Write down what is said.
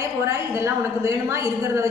போறாய், இதெல்லாம் உனக்கு வேணுமா, இருக்கிறத.